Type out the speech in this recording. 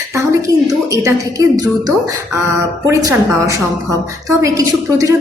তাহলে কিন্তু এটা থেকে দ্রুত পরিত্রাণ পাওয়া সম্ভব। তবে কিছু প্রতিরোধ।